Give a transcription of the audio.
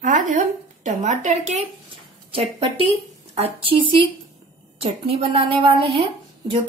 आज हम टमाटर के चटपटी अच्छी सी चटनी बनाने वाले हैं, जो।